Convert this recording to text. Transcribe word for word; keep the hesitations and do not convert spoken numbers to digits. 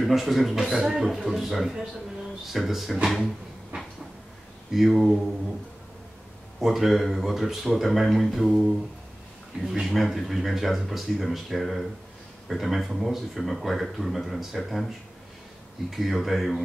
Nós fazemos uma festa todo, todos os anos, sessenta, sessenta e um, e o, outra, outra pessoa também muito, infelizmente, infelizmente já desaparecida, mas que era, foi também famoso e foi meu colega de turma durante sete anos, e que eu dei um